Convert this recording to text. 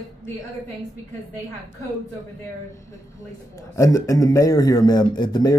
The other things because they have codes over there with the police force. And the mayor here, ma'am, the mayor.